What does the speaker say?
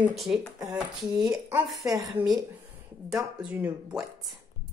Une clé qui est enfermée dans une boîte.